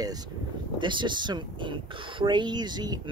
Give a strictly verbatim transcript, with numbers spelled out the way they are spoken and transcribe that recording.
This is some crazy.